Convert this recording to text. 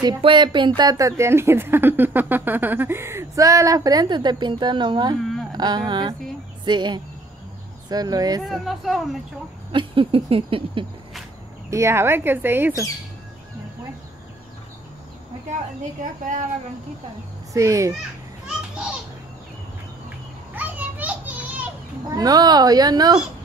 Si puede pintar, Tatianita, no. Solo la frente te pintó nomás. No, yo creo que sí. Sí. Solo eso. Los ojos me echó. Y a ver qué se hizo. Me fue. Hay que esperar a la blanquita. Sí. No, yo no.